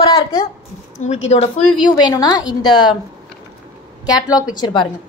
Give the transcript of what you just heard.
சூப்பராக இருக்குது. உங்களுக்கு இதோட ஃபுல் வியூ வேணும்னா இந்த கேட்லாக் பிக்சர் பாருங்கள்.